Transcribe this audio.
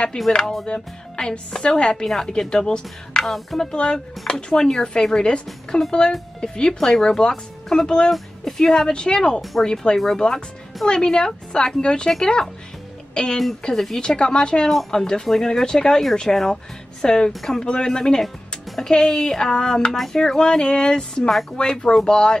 Happy with all of them. I am so happy not to get doubles. Comment below which one your favorite is. Comment below if you play Roblox. Comment below if you have a channel where you play Roblox. And let me know so I can go check it out. And because if you check out my channel, I'm definitely going to go check out your channel. So comment below and let me know. Okay, my favorite one is Microwave Robot.